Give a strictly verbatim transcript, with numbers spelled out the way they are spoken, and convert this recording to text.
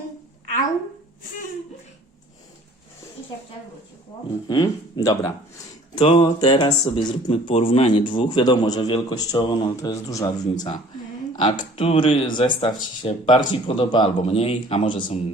Au. I się przewrócił chłop. Mhm. Dobra. To teraz sobie zróbmy porównanie dwóch. Wiadomo, że wielkościowo no, to jest duża różnica. A który zestaw Ci się bardziej podoba albo mniej? A może są